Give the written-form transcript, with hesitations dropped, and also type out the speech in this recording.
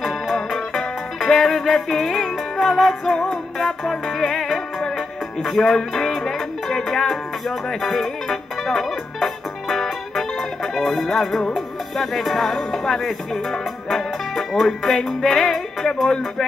Que el destino los una por siempre y se olviden que ya yo no existo. Por la ruta desaparecida, hoy tendré que volver.